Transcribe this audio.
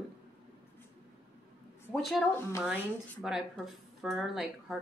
Which I don't mind, but I prefer like hard.